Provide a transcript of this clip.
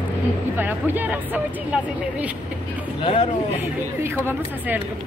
Y para apoyar a Xóchitl, así le dije. Claro. Y dijo, vamos a hacerlo.